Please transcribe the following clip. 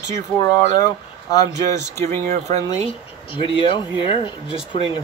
24 Auto. I'm just giving you a friendly video here, just putting a